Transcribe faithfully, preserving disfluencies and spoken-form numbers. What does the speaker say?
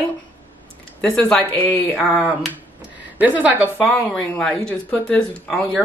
This is like a, um, this is like a phone ring light. You just put this on your